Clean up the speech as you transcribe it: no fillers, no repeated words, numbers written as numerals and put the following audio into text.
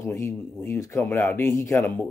When he was coming out. Then he kind of